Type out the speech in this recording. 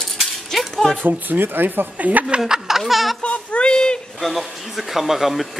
Jackpot! Der funktioniert einfach ohne Euro. For free! Sogar noch diese Kamera mitgebracht.